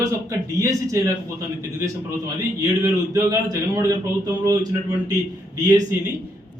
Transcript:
రోజు ఒక్క డిఎస్సి చేయలేకపోతుంది తెలుగుదేశం ప్రభుత్వం. అది 7,000 ఉద్యోగాలు జగన్మోహన్ గారి ప్రభుత్వంలో ఇచ్చినటువంటి డిఎస్సిని.